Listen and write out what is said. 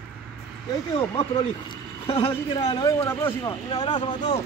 Y ahí quedó más prolijo. Así que nada, nos vemos la próxima. Un abrazo para todos.